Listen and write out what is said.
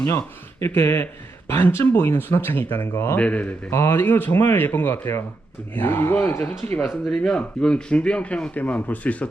이렇게 반쯤 보이는 수납장이 있다는 거. 네네네네. 아, 이거 정말 예쁜 것 같아요. 이거는 이제 솔직히 말씀드리면 이거는 중대형 평형대만 볼 수 있었던.